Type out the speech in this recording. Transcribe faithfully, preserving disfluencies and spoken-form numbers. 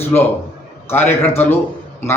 లో కార్యకర్తలు.